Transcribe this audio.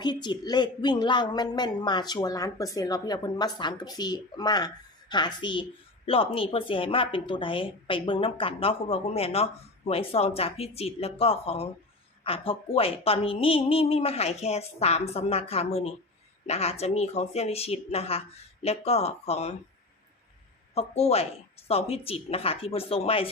พิจิตรเลขวิ่งล่างแม่นๆ มาชัวร์ล้านเปอร์เซ็นต์ รอบที่แล้วเพิ่นมา 3 กับ 4 มา 54 รอบนี้เพิ่นสิให้มาเป็นตัวใด ไปเบิ่งนำกันเนาะ คุณพ่อคุณแม่เนาะ หวยซองจากพิจิตรแล้วก็ของพ่อกล้วย ตอนนี้มีมาให้แค่สามสำนักค่ะมื้อนี้นะคะ จะมีของเซียนวิชิตนะคะ แล้วก็ของพ่อกล้วย ซองพิจิตรนะคะ ที่เพิ่นส่งมาให้